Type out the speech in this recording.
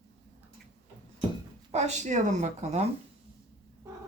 Başlayalım bakalım.